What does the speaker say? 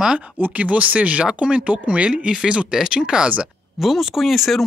O que você já comentou com ele e fez o teste em casa. Vamos conhecer um